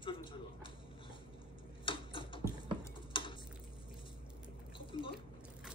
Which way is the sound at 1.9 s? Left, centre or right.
Centre.